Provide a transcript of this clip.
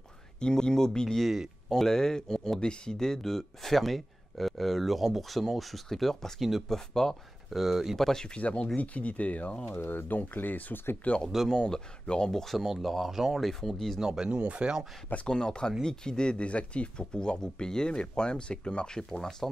Immobiliers anglais ont décidé de fermer le remboursement aux souscripteurs parce qu'ils ne peuvent pas, ils n'ont pas suffisamment de liquidités. Hein. Donc les souscripteurs demandent le remboursement de leur argent, les fonds disent non, ben nous on ferme parce qu'on est en train de liquider des actifs pour pouvoir vous payer, mais le problème c'est que le marché pour l'instant